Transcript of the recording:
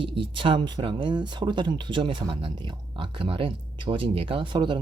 2차 함수랑은 서로 다른 두 점에서 만난대요. 아, 그 말은 주어진 얘가 서로 다른